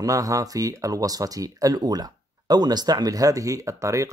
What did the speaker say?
في الوصفة الأولى، أو نستعمل هذه الطريقة.